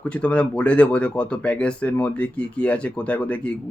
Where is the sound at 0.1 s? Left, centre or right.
Centre.